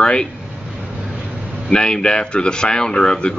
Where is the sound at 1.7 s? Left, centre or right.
Left.